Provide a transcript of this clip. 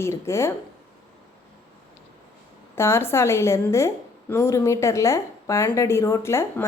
இருக்குது. தார் சாலையிலேருந்து 100 மீட்டரில் 12 அடி ரோட்டில்.